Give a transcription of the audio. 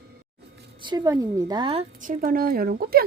7번입니다. 7번은 이런 꽃병.